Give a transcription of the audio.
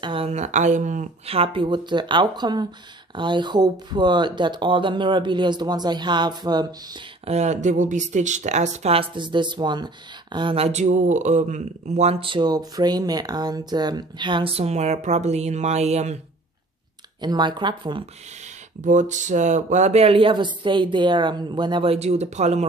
And I am happy with the outcome. I hope that all the Mirabilias, the ones I have, they will be stitched as fast as this one. And I do want to frame it and hang somewhere, probably in my craft room. But well, I barely ever stay there. Whenever I do the polymer